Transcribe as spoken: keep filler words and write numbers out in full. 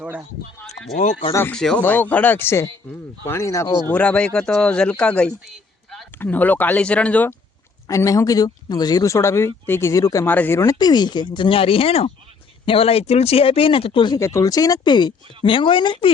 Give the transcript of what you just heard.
બહુ કડક છે હો. બહુ કડક છે. હમ, પાણી નાખવું. ઓ ભૂરાભાઈ કો તો ઝલકા ગઈ. ને ઓલો કાલીચરણ જો, અને મેં શું કીધું? મેં કીધું, જીરું સોડા પીવી? તો એ કે જીરું કે મારે જીરું નથી પીવી, કે તો ન્યા રી હેણો. ને ઓલા એ તુલસી આપી ને તો તુલસી કે તુલસી નથી પીવી, મેંગો નથી પીવી.